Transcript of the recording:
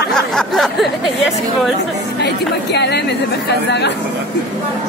יש גבול. הייתי מקיאה להם את זה בחזרה.